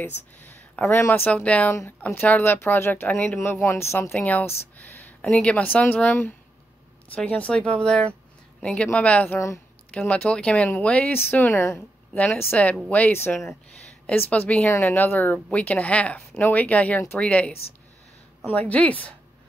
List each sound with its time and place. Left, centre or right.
0.0 s speech: left
1.7 s speech: left
4.1 s speech: left
5.2 s speech: centre
11.1 s speech: left
12.1 s speech: centre
18.5 s speech: centre